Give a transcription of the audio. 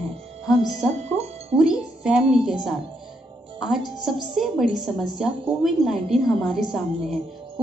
हम सबको पूरी फैमिली के साथ। आज सबसे बड़ी समस्या कोविड-19 हमारे सामने है।